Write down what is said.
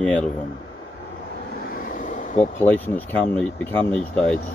Out of them. What policing has become these days.